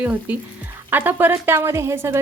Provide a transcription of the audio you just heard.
होती. आता परत त्यामध्ये हे सगळं.